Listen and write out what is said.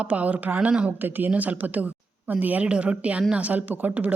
ಪಾಪ ಅವ್ರ ಪ್ರಾಣನ ಹೋಗ್ತೈತಿ, ಏನೋ ಸ್ವಲ್ಪ ಹೊತ್ತು ಒಂದು ಎರಡು ರೊಟ್ಟಿ ಅನ್ನ ಸ್ವಲ್ಪ ಕೊಟ್ಬಿಡು.